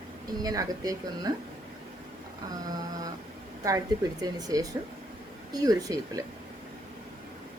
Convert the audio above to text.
ഇങ്ങനെ അകത്തേക്കൊന്ന് താഴ്ത്തി പിടിച്ചതിന് ശേഷം ഈ ഒരു ഷേപ്പിൽ.